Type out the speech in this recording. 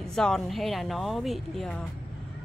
Giòn hay là nó bị.